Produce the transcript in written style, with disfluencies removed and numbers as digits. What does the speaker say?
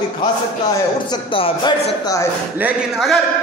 खा सकता है, उठ सकता है, बैठ सकता है, लेकिन अगर।